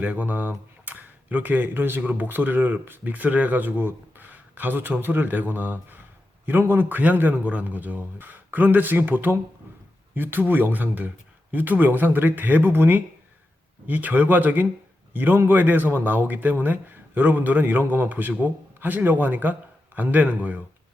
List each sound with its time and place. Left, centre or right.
0.0 s a man's voice: right